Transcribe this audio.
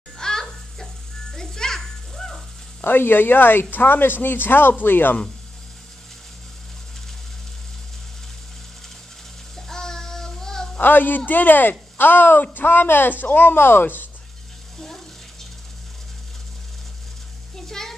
Off the track. Ay, ay, ay. Thomas needs help, Liam. Oh, you did it. Oh, Thomas, almost. He's trying to